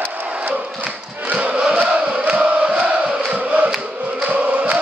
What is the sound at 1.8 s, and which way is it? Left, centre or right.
Chant, right.